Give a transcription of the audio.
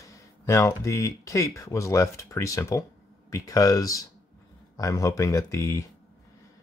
Now, the cape was left pretty simple because I'm hoping that the